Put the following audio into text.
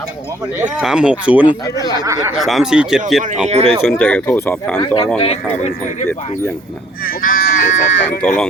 360 3477 เอา ผู้ใดสนใจก็โทรสอบถามต่อรองราคาเบิ่ง ห้อยเกตภูเวียงนะ โทรสอบถามต่อรอง